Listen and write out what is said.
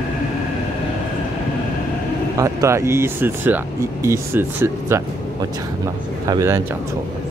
啊，对啊，114次啊，1144站，我讲了台北站讲错了。